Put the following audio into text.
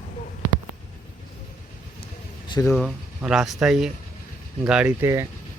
শুধু রাস্তায় গাড়িতে।